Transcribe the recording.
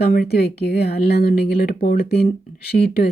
കമഴ്ത്തി വയ്ക്കുകയോ അല്ലാന്നുണ്ടെങ്കിൽ ഒരു polythene sheet.